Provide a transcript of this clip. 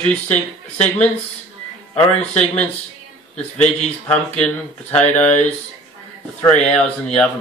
Juice segments, orange segments, just veggies, pumpkin, potatoes, for 3 hours in the oven.